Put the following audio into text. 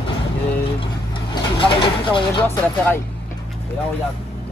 Et ce qui travaille le plus un voyageur, c'est la ferraille. Et là, regarde.